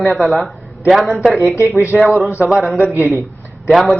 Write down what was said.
करण्यात आला. त्यानंतर एक एक विषयावरून सभा रंगत गेली. त्यामध्ये.